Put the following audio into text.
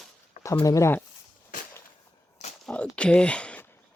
ทำอะไรไม่ได้ โอเค